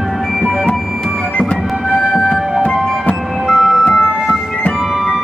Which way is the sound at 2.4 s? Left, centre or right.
Centre.